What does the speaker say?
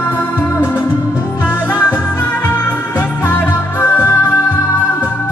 사랑 사랑 내 사랑아.